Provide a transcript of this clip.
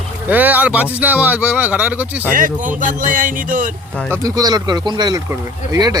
এ আর বাঁচিস না মাছ, ঘাটাঘাটি করছিস। কাজের ওপর কম কাতলাই আইনি তোর। তাই। তা তুই কোথায় লোড করবে, কোন গাড়ি লোড করবে? এই গাড়িটা?